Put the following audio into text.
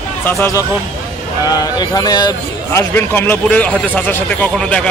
চাচা যখন এখানে আসবেন কমলাপুরে, হয়তো চাচার সাথে কখনো দেখা।